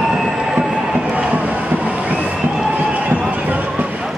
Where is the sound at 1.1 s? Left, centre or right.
Right.